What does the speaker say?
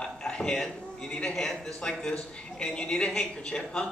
A head. You need a head, just like this, and you need a handkerchief, huh?